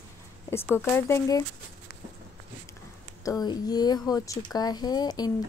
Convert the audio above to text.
इसको कर देंगे। तो ये हो चुका है।